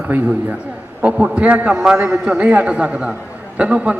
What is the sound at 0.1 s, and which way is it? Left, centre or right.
A man's voice, right.